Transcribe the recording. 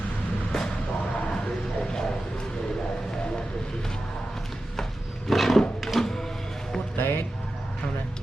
พูดเล็กทำอะไร